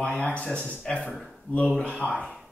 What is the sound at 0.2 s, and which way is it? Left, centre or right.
Speech, left.